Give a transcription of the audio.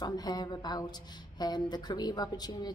From her about the career opportunities.